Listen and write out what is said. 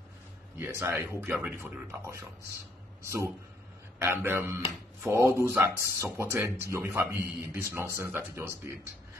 Yes, I hope you are ready for the repercussions. So, and for all those that supported Yomi Fabiyi in this nonsense that he just did,